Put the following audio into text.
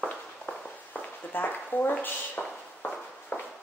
The back porch.